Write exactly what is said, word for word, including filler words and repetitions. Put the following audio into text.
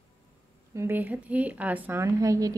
बेहद ही आसान है ये।